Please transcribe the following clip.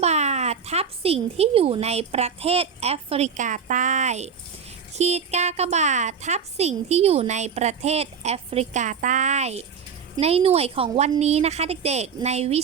บาททับสิ่งที่อยู่ในประเทศแอฟริกาใต้ ขีดกากบาททับสิ่งที่อยู่ในประเทศแอฟริกาใต้ ในหน่วยของวันนี้นะคะเด็กๆ ในวิ